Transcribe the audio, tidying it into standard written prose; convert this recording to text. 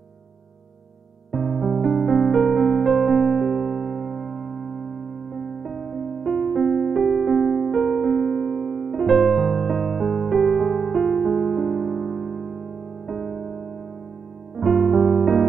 (no speech)